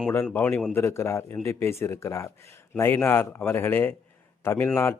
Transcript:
நம்முடன் பவனி வந்திருக்கிறார் என்று பேசியிருக்கிறார். நயினார் அவர்களே, தமிழ்நாட்டு.